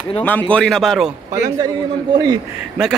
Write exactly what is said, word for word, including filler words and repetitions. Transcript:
You know, Ma'am Cory Navarro. Palangga ni Ma'am Cory. Naka